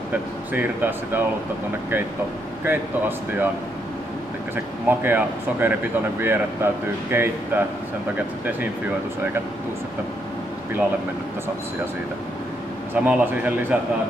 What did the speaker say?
Sitten siirtää sitä olutta tuonne keittoastiaan. Eli se makea sokeripitoinen viere täytyy keittää sen takia, että se desinfioitus eikä tuu sitten pilalle mennyttä satsia siitä. Ja samalla siihen lisätään.